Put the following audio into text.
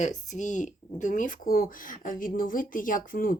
Свій домівку відновити як внутрішню.